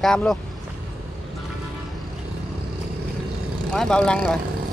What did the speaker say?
Cam luôn. Máy bao lăng rồi.